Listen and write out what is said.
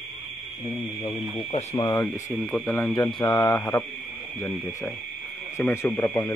Yun ang gagawin bukas, mag-isimkot na lang dyan sa harap. Dyan guys ay. Kasi may sobra pang.